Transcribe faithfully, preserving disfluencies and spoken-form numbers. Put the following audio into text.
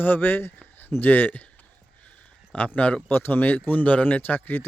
হবে যে আপনার প্রথমে কোন ধরনের চাকরিতে।